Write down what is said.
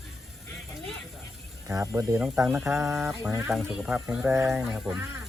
ครับ birthday น้องตังนะครับขอให้น้องตังสุขภาพแข็งแรงนะครับผม